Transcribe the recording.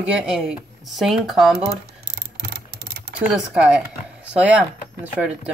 Get a insane combo to the sky. So yeah, let's try to.